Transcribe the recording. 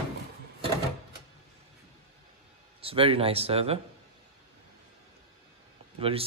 It's a very nice server. Very